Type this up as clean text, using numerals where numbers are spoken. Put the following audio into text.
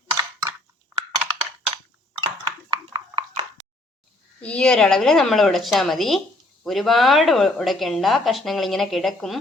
ഈ ഒരളവിൽ നമ്മൾ ഉടച്ചാൽ മതി. ഒരുപാട് ഉടയ്ക്കണ്ട, കഷ്ണങ്ങളിങ്ങനെ കിടക്കും.